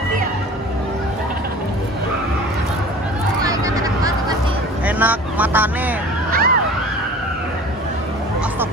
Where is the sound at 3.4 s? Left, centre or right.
Centre.